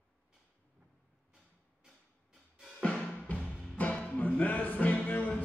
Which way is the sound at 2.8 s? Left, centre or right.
Left.